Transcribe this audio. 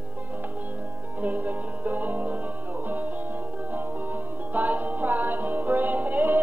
Because I just don't know. If I should try to pray.